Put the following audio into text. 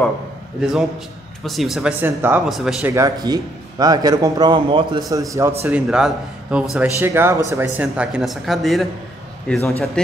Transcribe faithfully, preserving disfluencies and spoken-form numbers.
Eles vão, tipo assim, você vai sentar, você vai chegar aqui. Ah, quero comprar uma moto dessas de alta cilindrada. Então você vai chegar, você vai sentar aqui nessa cadeira, eles vão te atender.